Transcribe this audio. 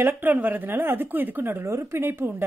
Electron வர்றதுனால அதுக்கும் இதுக்கும் நடுவில் ஒரு பிணைப்பு உண்டா.